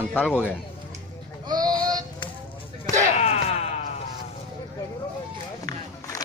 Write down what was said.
Mental kok ya.